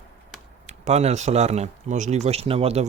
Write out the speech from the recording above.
Panel solarny, możliwość naładowania.